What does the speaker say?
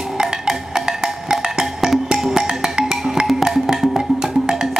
(no speech)